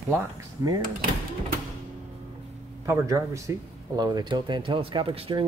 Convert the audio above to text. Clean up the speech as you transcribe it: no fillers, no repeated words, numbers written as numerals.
Locks, mirrors, power driver's seat, along with a tilt and telescopic steering.